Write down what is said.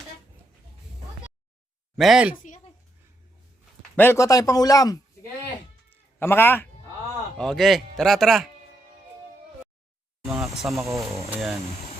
Mel! Mel, kuha tayong pangulam. Sige! Tama ka? Ah! Okay, tara, tara. Mga kasama ko, oh, ayan.